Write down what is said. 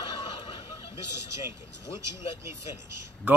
Mrs. Jenkins, would you let me finish? Go.